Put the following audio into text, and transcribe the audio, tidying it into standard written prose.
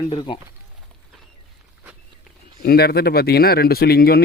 ரெண்டு இருக்கும். இந்த இடத்துட்ட பார்த்தீங்கன்னா ரெண்டு சுழி, இங்கே ஒன்று.